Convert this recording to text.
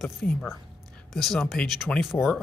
The femur. This is on page 24.